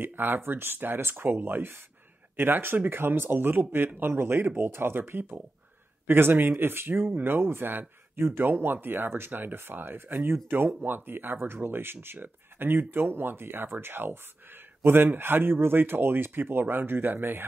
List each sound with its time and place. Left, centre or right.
0.0 s a man's voice: right